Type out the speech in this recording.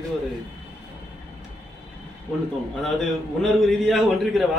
ஒரு ஒன்று தோணும். அதாவது உணர்வு ரீதியாக ஒன்றிருக்கிற.